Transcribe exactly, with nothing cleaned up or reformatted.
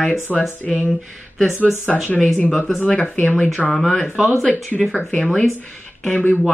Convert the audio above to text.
Celeste Ng. This was such an amazing book. This is like a family drama. It follows like two different families, and we watch